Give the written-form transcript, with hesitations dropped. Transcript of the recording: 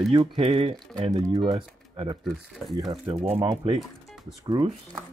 The UK and the US adapters. You have the wall mount plate, the screws.